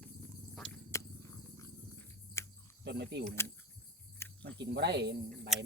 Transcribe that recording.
ต้นไม้ติ้วนี่มันกินบ่ได้ใบ